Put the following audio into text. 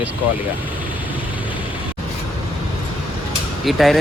వేసుకోవాలి ఇక. ఈ టైర్.